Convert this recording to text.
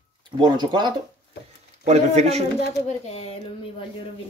Buono cioccolato. Quale preferisci? Io Non l'ho mangiato perché non mi voglio rovinare.